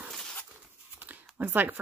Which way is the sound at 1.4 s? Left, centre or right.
Right.